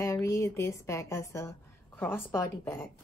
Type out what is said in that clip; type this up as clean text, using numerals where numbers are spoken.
Carry this bag as a crossbody bag.